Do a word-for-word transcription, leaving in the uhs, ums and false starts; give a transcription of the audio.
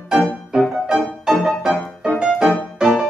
(no speech)